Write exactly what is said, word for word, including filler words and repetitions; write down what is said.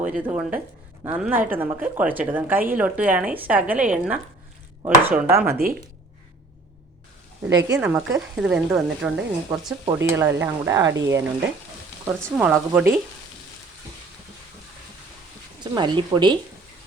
ഒരിതുകൊണ്ട് നന്നായിട്ട് നമുക്ക് കുഴച്ചെടുക്കാം. കയ്യിലൊട്ടുകയാണെങ്കിൽ ശകല എണ്ണ ഒഴിച്ചുകൊണ്ടാൽ മതി. ഇതിലേക്ക് നമുക്ക് ഇത് വെന്ത് വന്നിട്ടുണ്ട്. ഇനി കുറച്ച് പൊടികളെല്ലാം കൂടെ ആഡ് ചെയ്യാനുണ്ട്. കുറച്ച് മുളക് പൊടി, കുറച്ച് മല്ലിപ്പൊടി.